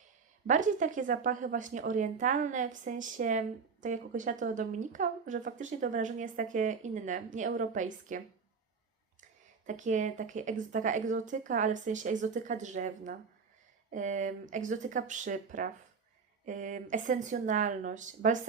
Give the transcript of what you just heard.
Bardziej takie zapachy właśnie orientalne, w sensie, tak jak określa to Dominika, że faktycznie to wrażenie jest takie inne, nieeuropejskie. Taka egzotyka, ale w sensie egzotyka drzewna, egzotyka przypraw, esencjonalność,